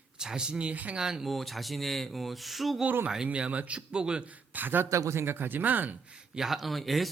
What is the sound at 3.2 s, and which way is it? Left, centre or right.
Speech, right.